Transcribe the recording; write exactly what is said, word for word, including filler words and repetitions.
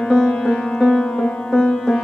(no speech)